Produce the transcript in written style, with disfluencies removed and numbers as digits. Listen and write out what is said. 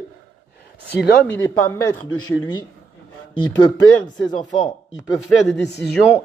Si l'homme, il n'est pas maître de chez lui, il peut perdre ses enfants, il peut faire des décisions.